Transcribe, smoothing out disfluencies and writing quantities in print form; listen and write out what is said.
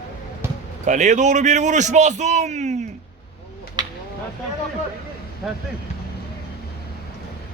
Kaleye doğru bir vuruş Mazlum.